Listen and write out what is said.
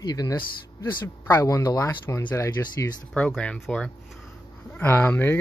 Even this is probably one of the last ones that I just used the program for. There you